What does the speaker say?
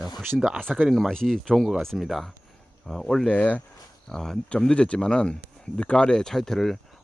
훨씬 더 아삭거리는 맛이 좋은 것 같습니다. 원래 좀 늦었지만은 늦가을에 차요테를